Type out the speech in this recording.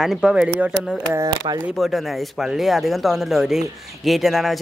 ഞാനിപ്പോൾ വെളിയിലോട്ടൊന്ന് പള്ളിയിൽ പോയിട്ട് വന്നേ. പള്ളി അധികം തോന്നില്ല, ഒരു ഗേറ്റ് എന്താണെന്ന് വെച്ചാൽ.